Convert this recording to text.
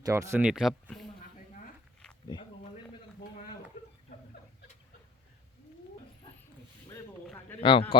จอดสนิทครับ นี่ อ้าวขอ